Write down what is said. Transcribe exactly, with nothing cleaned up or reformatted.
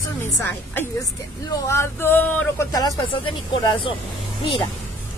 El mensaje. Ay, es que lo adoro con todas las fuerzas de mi corazón. Mira.